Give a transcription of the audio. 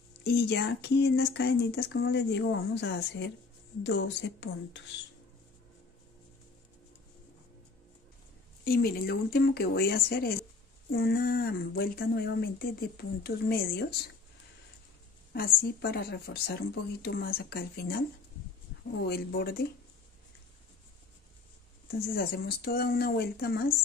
Y ya aquí en las cadenitas, como les digo, vamos a hacer 12 puntos. Y miren, lo último que voy a hacer es una vuelta nuevamente de puntos medios, así para reforzar un poquito más acá al final o el borde. Entonces hacemos toda una vuelta más.